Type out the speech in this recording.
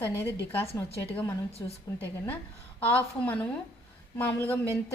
అనేది డికాషన్ వచ్చేట్టుగా మనం చూసుకుంటే కన్నా హాఫ్ మనము మామూలుగా మెంతులు.